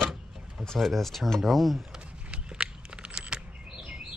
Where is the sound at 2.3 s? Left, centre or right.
Right.